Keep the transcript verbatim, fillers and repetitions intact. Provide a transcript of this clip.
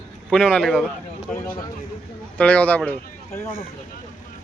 पुण्याहून आले का दादा? तळेगाव दाभाडे.